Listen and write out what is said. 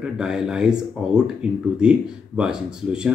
Dialyze out into the washing solution.